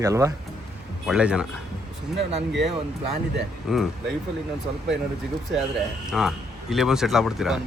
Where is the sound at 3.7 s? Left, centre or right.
Centre.